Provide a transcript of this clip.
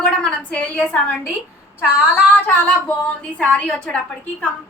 కూడా మనం సేల్ చేసామండి. చాలా చాలా బాగుంది శారీ వచ్చేటప్పటికి.